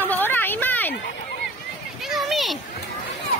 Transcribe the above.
Buat orang, Iman. Tengok Mi.